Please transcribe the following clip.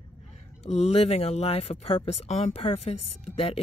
Living a life of purpose on purpose. That